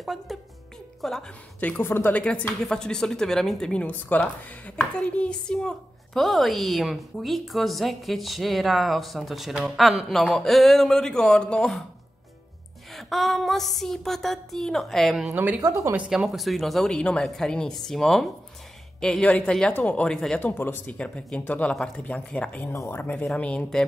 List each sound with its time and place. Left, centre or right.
0.0 s a woman's voice: centre
1.8 s speech: left
2.1 s a woman's voice: centre
12.9 s a woman's voice: centre
15.3 s a woman's voice: centre
15.6 s a woman's voice: right
16.1 s a woman's voice: centre; by 20.9 s left
21.0 s speech: centre
22.8 s speech: left